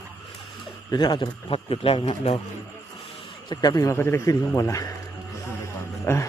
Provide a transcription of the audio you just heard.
เดี๋ยวเราอาจจะพักจุดแรกนะฮะเรา สักแป๊บหนึงเราก็จะได้ขึ้นข้างบนละ เออ